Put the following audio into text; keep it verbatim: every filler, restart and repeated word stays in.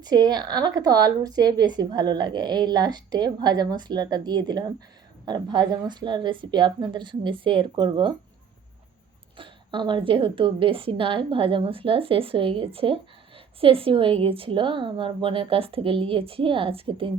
চেয়ে আমাকে তো আলুর চেয়ে বেশি ভালো লাগে। এই লাস্টে ভাজা মশলাটা দিয়ে দিলাম। আর ভাজা মশলার রেসিপি আপনাদের সঙ্গে শেয়ার করব। আমার যেহেতু বেশি নাই, ভাজা মশলা শেষ হয়ে গেছে, শেষই হয়ে গিয়েছিলো, আমার বোনের কাছ থেকে নিয়েছি আজকে তিন।